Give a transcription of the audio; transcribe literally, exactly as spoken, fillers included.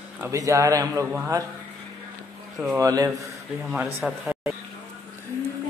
अभी जा रहे हैं हम लोग बाहर, तो ऑलिव भी हमारे साथ है।